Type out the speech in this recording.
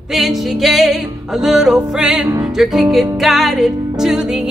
Then she gave a little friend to kick it guided to the